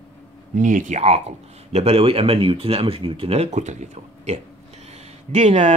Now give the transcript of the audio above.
نیەتی عاقڵ، لەبەرئەوەی ئەمە نیوتنە ئەمەش نیوتنە کورتەکرێتەوە. ئێ دێنە.